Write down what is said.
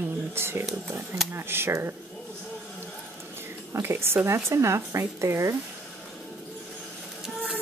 Too, but I'm not sure. Okay, so that's enough right there.